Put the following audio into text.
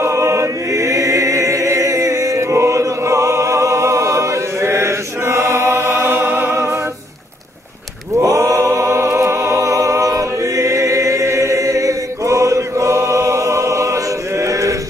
Води, kud hoćeš нас. Води, kud hoćeš.